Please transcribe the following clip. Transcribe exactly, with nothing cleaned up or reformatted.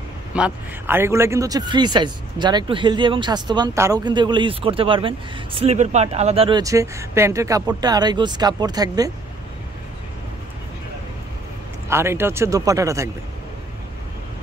আর এগুলো কিন্তু হচ্ছে ফ্রি সাইজ, যারা একটু হেলদি এবং স্বাস্থ্যবান তারাও কিন্তু এগুলো ইউজ করতে পারবেন। স্লিভের পার্ট আলাদা রয়েছে, প্যান্টের কাপড়টা আড়াই গজ কাপড় থাকবে। আর এটা হচ্ছে দোপাট্টাটা থাকবে।